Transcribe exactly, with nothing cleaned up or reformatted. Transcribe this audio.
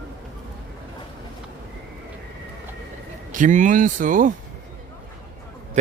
김문수.